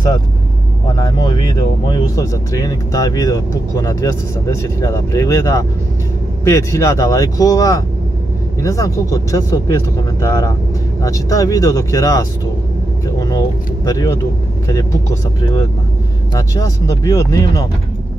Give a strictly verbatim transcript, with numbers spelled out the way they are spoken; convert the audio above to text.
Sad, onaj moj video, moj uslov za trening, taj video je pukao na dvjesto sedamdeset hiljada pregleda, pet hiljada lajkova i ne znam koliko, četiristo do petsto komentara. Znači, taj video dok je rasto, ono, u periodu kad je pukao sa pregledima, znači ja sam dobio dnevno